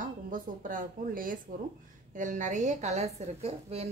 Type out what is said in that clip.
ரொம்ப சூப்பராக இருக்கும். லேஸ் வரும். இதில் நிறைய கலர்ஸ் இருக்குது. வேணும்.